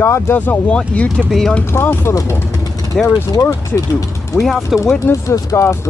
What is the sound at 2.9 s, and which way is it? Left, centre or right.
Speech, centre.